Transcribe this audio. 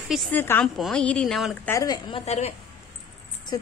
Fish காமிப்போம். இரு, நான் உனக்கு தருவேன், அம்மா தருவேன்.